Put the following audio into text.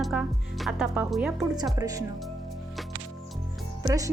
नका. आता पाहूया पुढचा प्रश्न. प्रश्न.